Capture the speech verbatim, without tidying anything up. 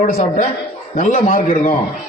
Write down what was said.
சாப்பிட்டா நல்ல மார்க் எடுக்கும்.